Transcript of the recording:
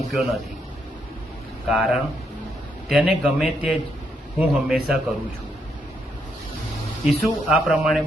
મૂક્યો નથી, કારણ તેને ગમે તે જ હું હંમેશા કરું છું. ઈસુ આ પ્રમાણે.